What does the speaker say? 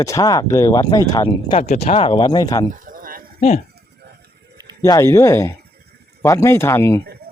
ระชากเลยวัดไม่ทัน กัดกระชากวัดไม่ทัน เนี่ย ใหญ่ด้วย วัดไม่ทัน